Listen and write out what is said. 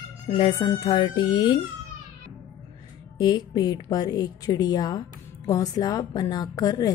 Lesson 13। एक पेड़ पर एक चिड़िया घोंसला बनाकर।